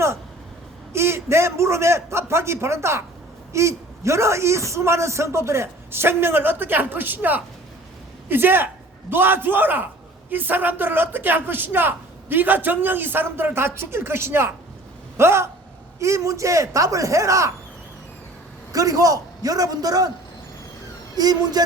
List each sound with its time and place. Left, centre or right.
0.9 s a man's voice: right
18.7 s a man's voice: right
21.2 s a man's voice: right